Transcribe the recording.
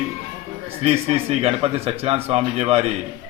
శ్రీ శ్రీ శ్రీ గణపతి సత్యనారాయణ స్వామీజీ వారి.